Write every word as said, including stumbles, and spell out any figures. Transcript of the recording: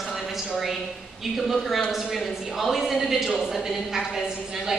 Telling my story. You can look around this room and see all these individuals that have been impacted by this disease, and I'd like